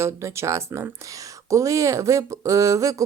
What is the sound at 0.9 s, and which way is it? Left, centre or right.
Speech, right.